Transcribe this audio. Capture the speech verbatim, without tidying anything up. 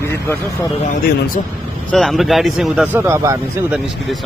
Visit गर्छौँ। सरहरू आउँदै हुनुहुन्छ। सर, हाम्रो गाडी चाहिँ उता छ र अब हामी चाहिँ उता निस्किँदैछौँ।